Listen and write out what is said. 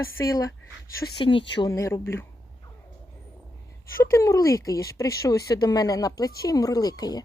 Сила, щось я нічого не роблю. Що ти мурликаєш? Прийшов ось до мене на плече і мурликає.